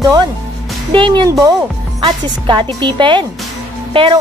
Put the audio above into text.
Don, Damian Bowe at si Scottie Pippen. Pero